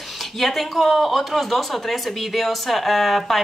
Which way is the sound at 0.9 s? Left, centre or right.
Centre.